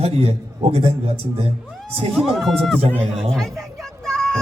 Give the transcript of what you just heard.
자리에 오게 된 것 같은데 새희망 콘서트잖아요.